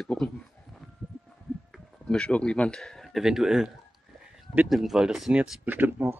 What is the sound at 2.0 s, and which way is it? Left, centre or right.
Speech, centre.